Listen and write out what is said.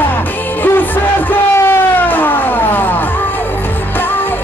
Куценко!